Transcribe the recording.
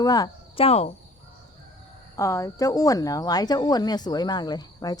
ว่าเจ้า อ้วนเหรอหวายเจ้าอ้วนเนี่ยสวยมากเลยหวาย